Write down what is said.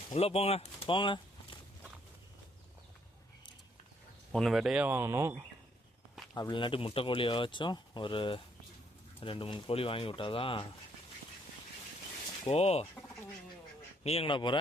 உள்ளே போங்க போங்க. ஒன்று விடையாக வாங்கணும், அப்படி இல்லாட்டி முட்டை கோழியாச்சும் ஒரு 2-3 கோழி வாங்கி விட்டாதான். ஓ, நீ எங்கடா போகிற?